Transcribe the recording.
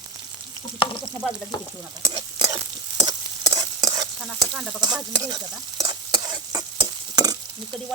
चटणीपासून बाजूला घेते ठेवून. आता छान असा कांदा बघा भाजून घ्यायचा. आता मी कधी.